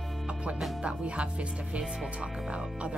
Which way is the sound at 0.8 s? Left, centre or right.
Right.